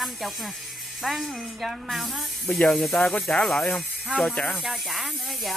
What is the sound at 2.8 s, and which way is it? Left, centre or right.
Speech, centre.